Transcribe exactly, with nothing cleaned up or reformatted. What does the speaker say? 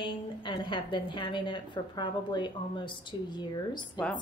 And have been having it for probably almost two years. Wow.